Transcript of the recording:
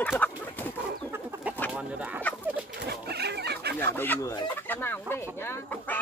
Con cho đã. Nhà đông người. Con nào cũng để nhá.